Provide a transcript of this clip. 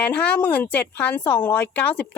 157,299